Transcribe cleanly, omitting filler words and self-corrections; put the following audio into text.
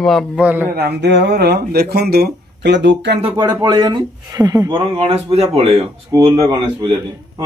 ବାବା। ରାମଦେବ ବାବାର ଦେଖନ୍ତୁ, କହିଲା ଦୋକାନ ତ କୁଆଡେ ପଳେଇବନି, ବରଂ ଗଣେଶ ପୂଜା ପଳେଇବ, ସ୍କୁଲର ଗଣେଶ ପୂଜାଟି।